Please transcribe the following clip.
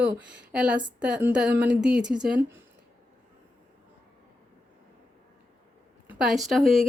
এলাচ মানে দিয়েছি যেন। পায়েসটা হয়ে।